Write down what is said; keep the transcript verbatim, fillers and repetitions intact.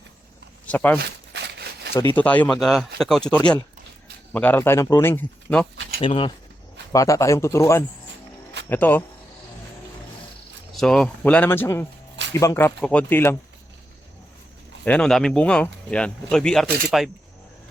Sa farm. So dito tayo mag uh, cacao tutorial. Mag-aral tayo ng pruning, no? May mga bata tayong tuturuan. Ito oh. So, wala naman siyang ibang crop, kukunti lang. Ayan oh, daming bunga oh. Ayan. Ito ay B R twenty-five.